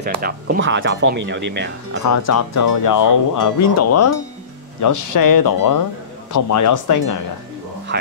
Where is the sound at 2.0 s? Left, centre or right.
Left.